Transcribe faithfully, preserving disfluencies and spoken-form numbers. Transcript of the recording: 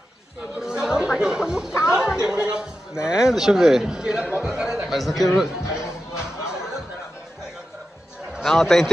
Quebrou não, mas como calma, né? Deixa eu ver. Mas não quebrou. Não, tá inteiro.